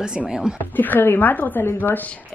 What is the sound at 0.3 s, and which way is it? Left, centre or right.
Speech, centre.